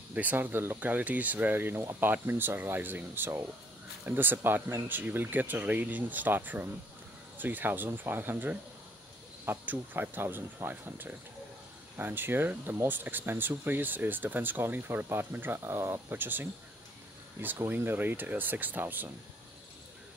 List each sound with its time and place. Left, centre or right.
0.1 s speech: right
17.6 s speech: right